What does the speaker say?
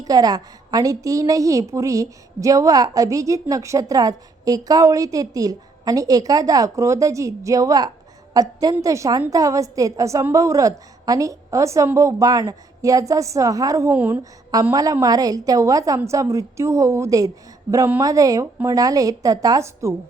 करा आणि तीनही पुरी जेव्हा अभिजित नक्षत्रात एका ओळीत येतील आणि एखादा क्रोधजीत जेव्हा अत्यंत शांत अवस्थेत असंभव रथ आणि असंभव बाण याचा संहार होऊन आम्हाला मारेल, तेव्हाच आमचा मृत्यू होऊ देत. ब्रह्मदेव म्हणाले, तथास्तु.